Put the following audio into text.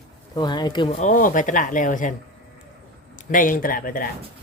โทรหาไอ้กึมโอ้ไปตลาดแล้วฉัน ได้ยังตลาดไปตลาด